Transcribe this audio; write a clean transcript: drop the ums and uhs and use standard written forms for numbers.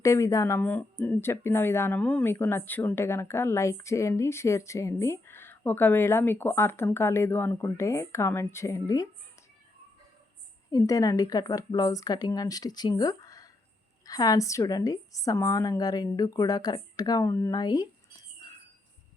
విధానము చెప్పిన విధానము మీకు నచ్చి ఉంటే కనుక లైక్ చేయండి, షేర్ చేయండి. ఒకవేళ మీకు అర్థం కాలేదు అనుకుంటే కామెంట్ చేయండి. ఇంతేనండి cut work blouse cutting and stitching. Hands చూడండి, సమానంగా రెండు కూడా కరెక్ట్గా ఉన్నాయి.